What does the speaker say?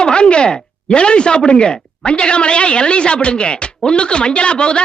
வாங்க, இளநீ சாப்பிடுங்க. மஞ்சக்காமலையா இளநீ சாப்பிடுங்க. ஒண்ணுக்கு மஞ்சளா போகுதா?